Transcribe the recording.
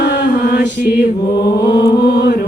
Наші.